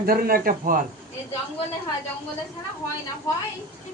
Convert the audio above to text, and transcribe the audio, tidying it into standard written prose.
ধরনের একটা ফল। এই জঙ্গলে হয়, জঙ্গলে ছাড়া হয় না, হয়।